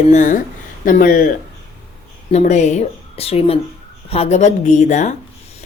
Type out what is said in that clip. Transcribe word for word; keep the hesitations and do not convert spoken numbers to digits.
ഇന്ന് നമ്മൾ നമ്മുടെ ശ്രീമദ് ഭഗവത്ഗീത.